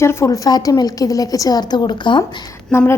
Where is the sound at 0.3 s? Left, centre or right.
Left.